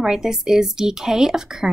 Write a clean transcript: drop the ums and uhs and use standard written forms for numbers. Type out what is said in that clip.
Right, this is decay of current.